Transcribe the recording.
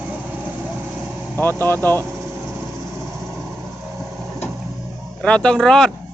ต่อต่อต่อ เราต้องรอด